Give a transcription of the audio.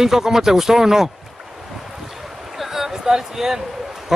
¿Cómo te gustó o no? Está al 100.